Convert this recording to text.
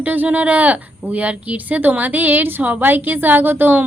Sonara, we are কিডসে তোমাদের সবাইকে স্বাগতম।